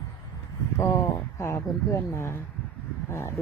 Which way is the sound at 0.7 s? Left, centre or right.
Left.